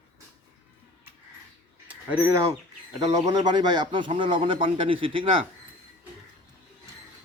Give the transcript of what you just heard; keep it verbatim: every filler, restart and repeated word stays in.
এই দেখে দেখো, এটা লবণের পানি ভাই, আপনার সামনে লবণের পানিটা নিচ্ছি, ঠিক না?